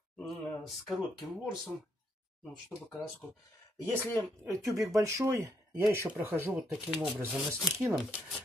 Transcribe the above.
с коротким ворсом, чтобы краску. Если тюбик большой, я еще прохожу вот таким образом мастихином.